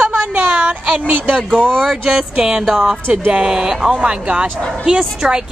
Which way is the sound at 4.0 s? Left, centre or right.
Right.